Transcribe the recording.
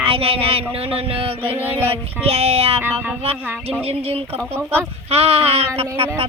I 9 9 no no no go no no yeah yeah fa fa fa jim jim jim cup cup cup ha ha cup cup cup.